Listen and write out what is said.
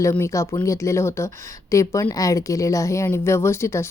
मी कापून घेतलेलं होतं ते पण ॲड केलेलं आहे आणि व्यवस्थित असं.